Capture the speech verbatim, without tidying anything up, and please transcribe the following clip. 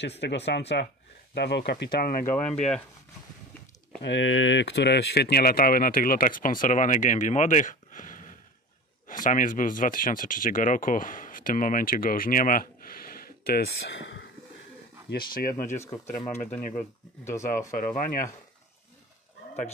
Z tego samca dawał kapitalne gołębie, yy, które świetnie latały na tych lotach sponsorowanych gołębi młodych. Samiec był z dwa tysiące trzeciego roku, w tym momencie go już nie ma. To jest jeszcze jedno dziecko, które mamy do niego do zaoferowania. Także